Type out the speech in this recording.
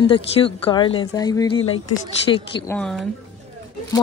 And the cute garlands. I really like this chicky one.